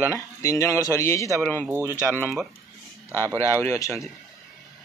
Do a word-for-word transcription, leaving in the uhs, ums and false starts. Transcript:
ନା ତିନି ଜଣଙ୍କର ସରିଯାଇଛି। ତାପରେ ମୋ ବୋଉ ଯେଉଁ ଚାରି ନମ୍ବର, ତାପରେ ଆହୁରି ଅଛନ୍ତି।